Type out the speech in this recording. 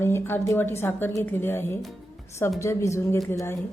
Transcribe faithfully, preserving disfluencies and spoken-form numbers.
आणि अर्धी वाटी साखर घेतलेली आहे. सब्जा भिजवून घेतलेला आहे.